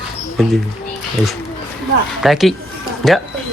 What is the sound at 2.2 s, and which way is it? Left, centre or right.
Speech, centre.